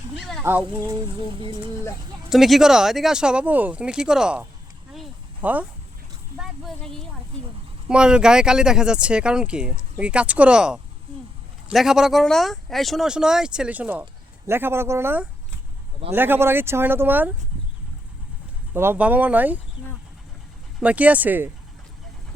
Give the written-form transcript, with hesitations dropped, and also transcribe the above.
আউযু বিল্লাহ। তুমি কি করো? এদিকে আসো বাবু, তুমি কি করো? হ্যাঁ, তোমার গায়ে কালি দেখা যাচ্ছে, কারণ কি? তুমি কি কাজ করো? লেখাপড়া করো না? এই শোনো শোনো, এই ছেলে শোনো, লেখাপড়া করো না? লেখাপড়ার ইচ্ছা হয় না তোমার? বাবা বাবা মা নাই? না। কি আছে?